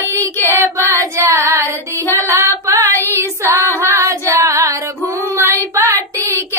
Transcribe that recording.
के बाजार दिहला पैसा हजार घुमाई पाटी के।